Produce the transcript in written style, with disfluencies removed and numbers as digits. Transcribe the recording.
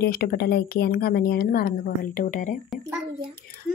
ഇഷ്ടപ്പെട്ടാൽ ലൈക്ക് ചെയ്യാനും കമൻറ്റ് ചെയ്യാനും മറന്നു പോകരുത് കൂട്ടുകാരെ.